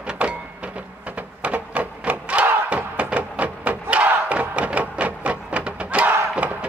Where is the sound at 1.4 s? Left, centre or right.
Centre.